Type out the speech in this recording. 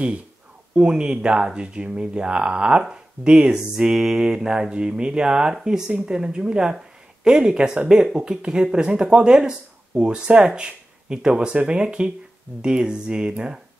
Unidade de milhar, dezena de milhar e centena de milhar. Ele quer saber o que que representa qual deles? O 7. Então você vem aqui, dezena.